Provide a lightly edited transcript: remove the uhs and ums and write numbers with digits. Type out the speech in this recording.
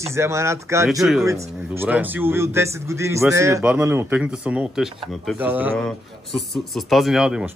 Си взема една така джърковица, щом си ловил 10 години с нея. Добре си ги барнали, но техните са много тежки. На теб трябва... С тази няма да имаш.